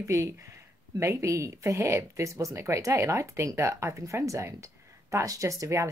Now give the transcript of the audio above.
Maybe for him, this wasn't a great day. And I think that I've been friendzoned. That's just a reality.